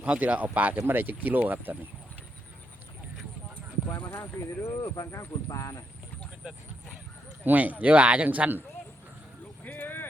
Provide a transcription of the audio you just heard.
เขาที่เราเอาปลาขึ้นมาได้จักกิโลครับตอนนี้ ปล่อยมาทางพี่เด้อฟังข้างคุณปลาน่ะ ห่วยอย่าว่าจังสั้น ลูกพี่